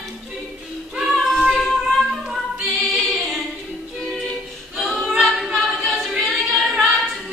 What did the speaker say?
Rock and Robin. Go Rockin' Robin, 'cause you're really gonna rock tonight.